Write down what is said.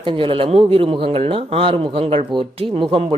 சொல்லலை. மூவிரு முகங்கள்னா 6 முகங்கள் போற்றி, முகம்.